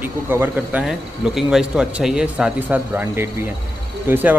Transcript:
को कवर करता है। लुकिंग वाइज तो अच्छा ही है, साथ ही साथ ब्रांडेड भी है। तो इसे आप।